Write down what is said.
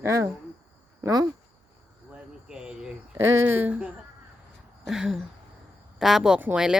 อ้าว เนาะ ไว้ไม่แก่เลย เออ ตาบอกหวยแล้ว